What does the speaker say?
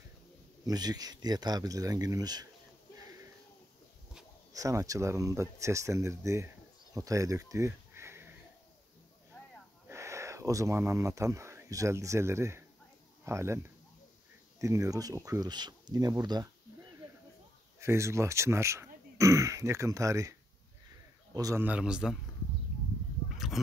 Müzik diye tabir edilen günümüz sanatçılarının da seslendirdiği, notaya döktüğü, o zaman anlatan güzel dizeleri halen dinliyoruz, okuyoruz. Yine burada Feyzullah Çınar, yakın tarih ozanlarımızdan.